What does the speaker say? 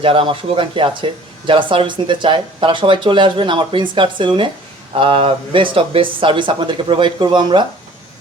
যারা আমার শুভাকাঙ্ক্ষী আছে, যারা সার্ভিস নিতে চায়, তারা সবাই চলে আসবেন আমার প্রিন্স কাট সেলুনে। Best of best service আপনাদেরকে প্রোভাইড করবো আমরা।